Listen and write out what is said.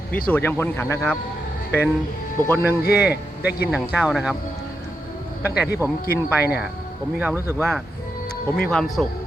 วิสูตรยังพลขันนะครับ เป็นบุคคลหนึ่งที่ได้กินถั่งเช่านะครับ ตั้งแต่ที่ผมกินไปเนี่ย ผมมีความรู้สึกว่า ผมมีความสุข